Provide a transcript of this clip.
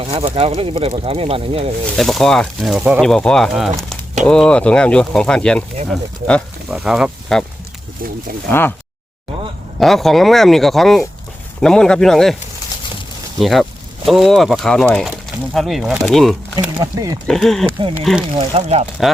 หาปลาขาวก็เลยบ่ได้ปลาขาวแม่บ้านให้เมียเลย ได้ปลาคอ นี่ปลาคอครับ นี่ปลาคอโอ้ตัวงามอยู่ของพานเทียน ปลาขาวครับ ครับ อ๋อ เอาของงามๆนี่ก็ของน้ำมันต์ครับพี่น้องเอ้ยนี่ครับ โอ้ยปลาขาวหน่อย มันพาลุยบ่ครับ ปลานิ่น มาดินี่นี่หวยครับยาบ